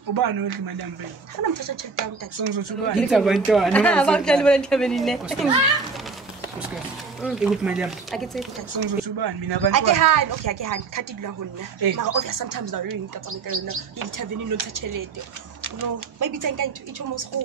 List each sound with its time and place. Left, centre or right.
0.1 s speech: right
2.3 s speech: right
3.0 s speech: centre
6.7 s speech: centre
8.7 s speech: right
9.7 s speech: right
14.1 s speech: right